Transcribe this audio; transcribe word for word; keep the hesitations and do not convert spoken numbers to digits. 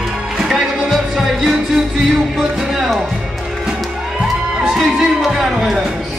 Kijk op de website you two to you punt n l. En misschien zien we elkaar nog ergens.